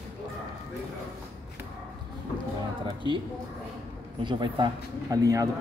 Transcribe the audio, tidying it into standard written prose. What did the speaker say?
Vai entrar aqui. Então já vai estar alinhado.